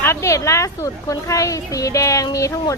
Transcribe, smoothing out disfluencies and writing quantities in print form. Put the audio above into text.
อัปเดตล่าสุดคนไข้สีแดงมีทั้งหมด